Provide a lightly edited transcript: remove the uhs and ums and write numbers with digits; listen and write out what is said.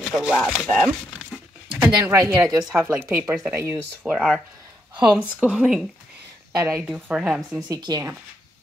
Grab them. And then right here, I just have like papers that I use for our homeschooling that I do for him since he can't.